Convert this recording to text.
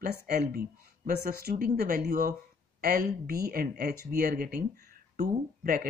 plus LB. By substituting the value of L, B and H, we are getting 2 bracket.